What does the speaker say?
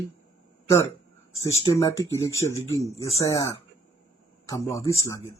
तर systematic election rigging, SIR थांबवावीच लागेल.